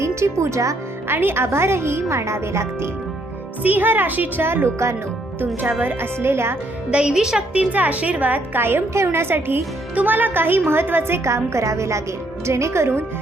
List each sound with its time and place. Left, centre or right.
0.0 s speech: right
1.0 s a woman's voice: right
3.6 s a woman's voice: right
6.9 s a woman's voice: centre; by 13.1 s right